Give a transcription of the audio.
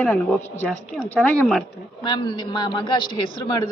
ನನಗೆ ಹೋಪ್ಸ್ ಜಾಸ್ತಿ, ಅವ್ನು ಚೆನ್ನಾಗೇ ಮಾಡ್ತಾನೆ. ಮ್ಯಾಮ್, ನಿಮ್ಮ ಮಗ ಅಷ್ಟು ಹೆಸರು ಮಾಡಿದ್ರು.